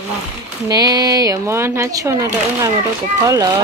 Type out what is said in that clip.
Mẹ giờ mà nó cho nó đỡ ngay mà đâu có khó lỡ.